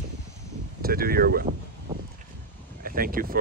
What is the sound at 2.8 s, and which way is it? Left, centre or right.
Speech, right.